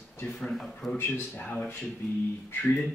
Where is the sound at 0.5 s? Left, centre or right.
Centre.